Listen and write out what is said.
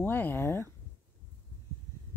Where?